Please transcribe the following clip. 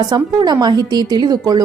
ಸಂಪೂರ್ಣ ಮಾಹಿತಿ ತಿಳಿದುಕೊಳ್ಳುವ.